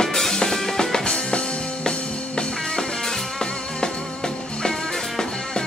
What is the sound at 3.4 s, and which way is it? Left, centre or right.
Music, left.